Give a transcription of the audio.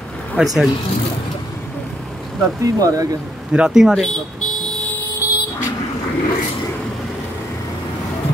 अच्छा जी। रातीं मारेआ गया। रातीं मारेआ?